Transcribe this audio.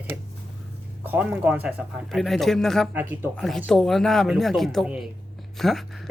ค้อนมังกรสายสัมพันธ์ เป็น item นะครับ อากิโตะ อากิโตะแล้วหน้าแบบนี้อากิโตะ นี่เอง ฮะ